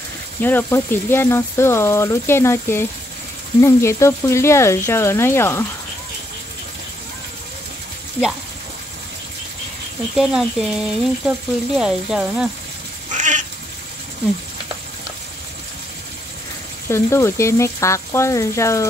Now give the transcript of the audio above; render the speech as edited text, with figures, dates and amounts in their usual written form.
Nhớ được bữa tỷ lia nó sửa lúa chơi nó chị nâng vậy tôi bự lia ở giờ nó nhỏ. Dạ. Lúa chơi nó chị nhưng tôi bự lia ở giờ nó. Ừ. Tuần đủ chị mấy cá qua giờ.